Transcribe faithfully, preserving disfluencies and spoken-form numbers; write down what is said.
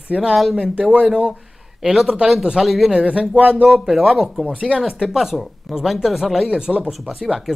Excepcionalmente bueno. El otro talento sale y viene de vez en cuando, pero vamos, como sigan este paso, nos va a interesar la Eagle solo por su pasiva, que es